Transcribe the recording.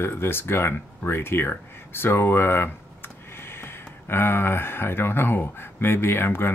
this gun right here. So I don't know. Maybe I'm going